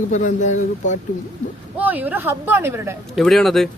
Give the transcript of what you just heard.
ഒരു പാട്ടും. ഒരു ഹബ്ബാണ് ഇവരുടെ. എവിടെയാണത്?